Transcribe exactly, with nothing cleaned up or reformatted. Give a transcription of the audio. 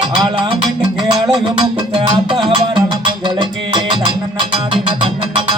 ஆளாம் பெண்ணுக்கு அழகு முக்குத்த ஆத்தா வாராளம் பூஞ்சோலைக்கு. தன்னன்னாதீன தன்னன்னா.